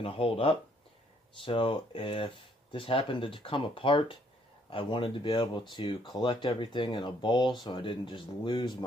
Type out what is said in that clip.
To hold up. So if this happened to come apart, I wanted to be able to collect everything in a bowl so I didn't just lose my